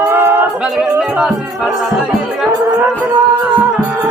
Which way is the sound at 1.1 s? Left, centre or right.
Right.